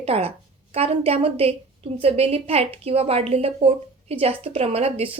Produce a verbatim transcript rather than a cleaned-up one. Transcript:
टाळा, कारण त्यामध्ये तुमचं बेली फॅट किंवा वाढलेलं पोट हे जास्त प्रमाणात दिसून.